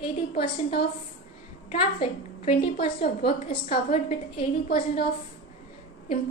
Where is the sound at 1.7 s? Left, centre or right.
Left.